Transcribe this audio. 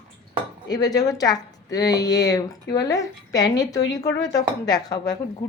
এবার যখন কী বলে প্যানে তৈরি করবে তখন দেখাবো। এখন।